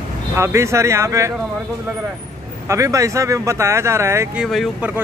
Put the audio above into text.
अभी सर यहाँ पे हमारे को भी लग रहा है। अभी भाई साहब बताया जा रहा है कि वही ऊपर को।